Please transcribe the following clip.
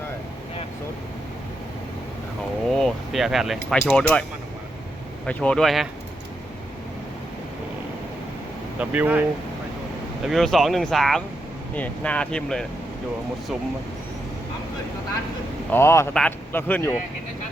ใช่ สุด โอ้โหเตี้ยแพทเลย ไฟโชว์ด้วย น้ำมันออกมา ไฟโชว์ด้วยฮะ W ไปโชว์ W213นี่หน้าทิมเลย ดูมุดซุ้ม ปั๊มขึ้นสตาร์ทขึ้น อ๋อ สตาร์ทแล้วขึ้นอยู่ เห็นได้ชัด